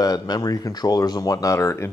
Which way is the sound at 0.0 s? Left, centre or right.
Left.